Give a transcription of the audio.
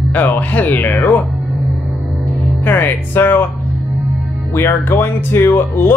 Oh, hello. Alright, so we are going to look.